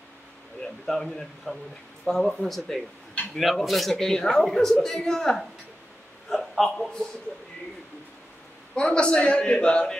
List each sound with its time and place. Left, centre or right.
0.6 s a woman's voice: centre
8.7 s a woman's voice: centre